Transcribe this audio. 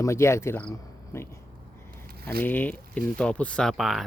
มาแยกทีหลังนี่ อันนี้เป็นตัวพุทราป่า